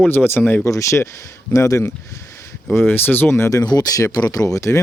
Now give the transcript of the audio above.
Пользуватися нею, кажу, ще не один сезон, не один год ще протровити. Він